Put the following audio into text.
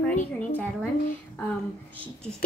Party. Her name's Adeline. She just.